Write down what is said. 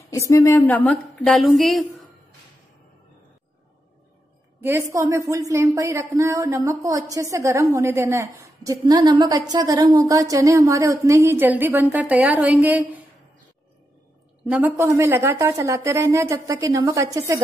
इसमें मैं अब नमक डालूंगी। गैस को हमें फुल फ्लेम पर ही रखना है और नमक को अच्छे से गर्म होने देना है। जितना नमक अच्छा गर्म होगा चने हमारे उतने ही जल्दी बनकर तैयार होंगे। नमक को हमें लगातार चलाते रहना है जब तक कि नमक अच्छे से।